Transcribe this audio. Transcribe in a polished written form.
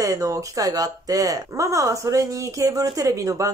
の機械があって、ママはそれにケーブルテレビの番